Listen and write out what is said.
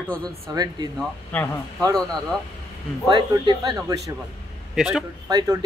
2017. Third owner, 525 negotiable. ಎಷ್ಟು? 520.